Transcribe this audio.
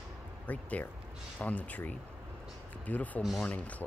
Right there on the tree. The beautiful morning.